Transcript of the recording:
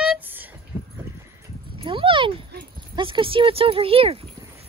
Come on. Let's go see what's over here.